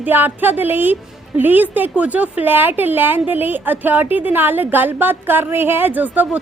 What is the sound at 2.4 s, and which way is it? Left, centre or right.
A woman's voice, right.